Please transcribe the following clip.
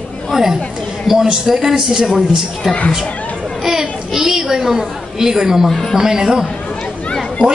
Ωραία. Μόνος σου το έκανες ή σε βοήθησε και κάποιος; Λίγο η μαμά. Λίγο η μαμά. Η μαμά είναι εδώ.